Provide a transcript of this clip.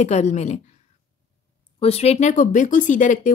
Curl में लें और स्ट्रेटनर को बिल्कुल सीधा रखते।